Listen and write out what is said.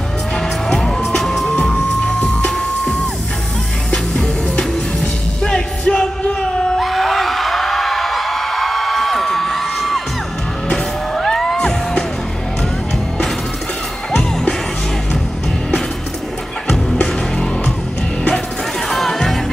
Make some noise!